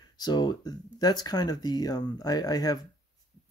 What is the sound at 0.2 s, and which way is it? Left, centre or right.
Speech, centre.